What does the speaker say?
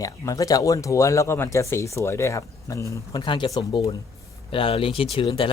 มันก็จะอ้วนท้วนแล้วก็มันจะสีสวยด้วยครับ มันค่อนข้างจะสมบูรณ์ เวลาเราเลี้ยงชื้นๆแต่